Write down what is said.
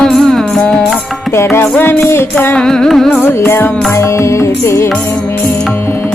తెరవని కన్నులమైతేమి.